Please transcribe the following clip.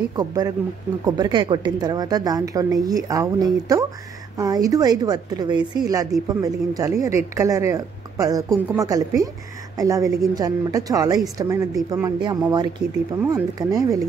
కొబ్బరికాయ కొట్టిన తర్వాత దాంట్లో నెయ్యి, ఆవు నెయ్యితో 5 వత్తులు వేసి ఇలా దీపం వెలిగించాలి. రెడ్ కలర్ కుంకుమ కలిపి ఇలా వెలిగించాలన్నమాట. చాలా ఇష్టమైన దీపం అండి అమ్మవారికి ఈ దీపము, అందుకనే.